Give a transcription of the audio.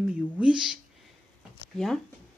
You wish. Yeah.